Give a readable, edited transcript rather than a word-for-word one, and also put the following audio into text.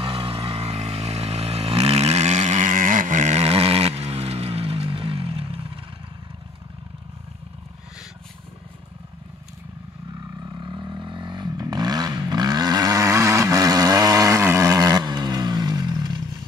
(no speech)